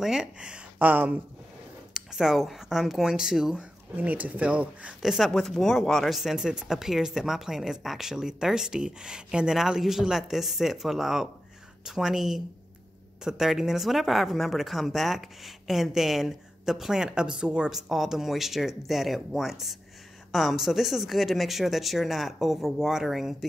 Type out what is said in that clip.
Plant. So we need to fill this up with more water since it appears that my plant is actually thirsty. And then I'll usually let this sit for about 20 to 30 minutes, whenever I remember to come back. And then the plant absorbs all the moisture that it wants. So this is good to make sure that you're not overwatering.